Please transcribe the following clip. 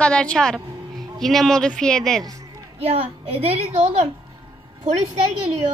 Kadar çağırıp yine modifiye ederiz. Ya ederiz oğlum. Polisler geliyor.